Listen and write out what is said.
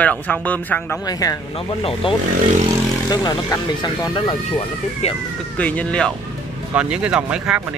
Động xong bơm xăng đóng e nó vẫn nổ tốt, tức là nó căn bình xăng con rất là chuẩn, nó tiết kiệm cực kỳ nhiên liệu. Còn những cái dòng máy khác mà.